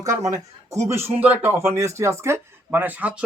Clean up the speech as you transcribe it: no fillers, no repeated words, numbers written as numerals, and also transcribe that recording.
মানে খুবই সুন্দর একটা অফার নিয়ে এসেছি আজকে, মানে 700।